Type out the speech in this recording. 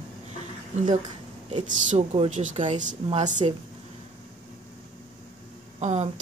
Look, it's so gorgeous, guys. Massive.